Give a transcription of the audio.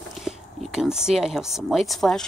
You can see I have some lights flashing.